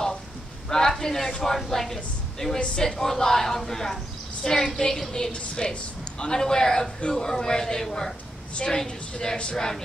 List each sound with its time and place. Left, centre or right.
0.7 s a man's voice: centre